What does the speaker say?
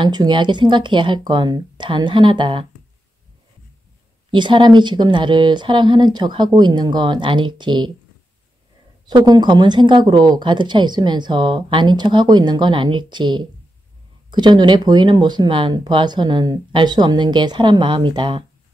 중요하게 생각해야 할 건 단 하나다. 이 사람이 지금 나를 사랑하는 척 하고 있는 건 아닐지, 속은 검은 생각으로 가득 차 있으면서 아닌 척 하고 있는 건 아닐지, 그저 눈에 보이는 모습만 보아서는 알 수 없는 게 사람 마음이다.